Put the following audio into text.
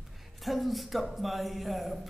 It hasn't stopped my